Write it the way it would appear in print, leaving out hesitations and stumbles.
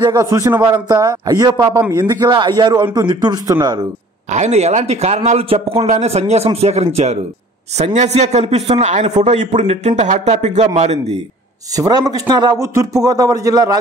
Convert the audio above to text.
చూసిన వారంతా అయ్యో పాపం ఎందుకిలా అయ్యారు అంటూ నిట్టూరుస్తున్నారు. ఆయన ఎలాంటి కారణాలు చెప్పకుండానే సన్యాసం స్వీకరించారు. సన్యాసిగా కనిపిస్తున్న ఆయన ఫోటో ఇప్పుడు నెట్టింట హాట్ టాపిక్ గా మారింది. శివరామకృష్ణారావు తూర్పుగోదావరి జిల్లా.